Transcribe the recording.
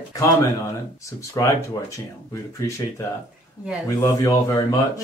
Comment on it. Subscribe to our channel. We'd appreciate that. Yes. We love you all very much.